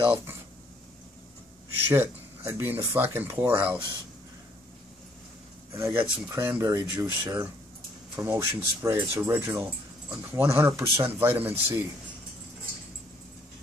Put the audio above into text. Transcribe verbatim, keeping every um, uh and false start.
Shit, I'd be in the fucking poorhouse. And I got some cranberry juice here from Ocean Spray. It's original, one hundred percent vitamin C.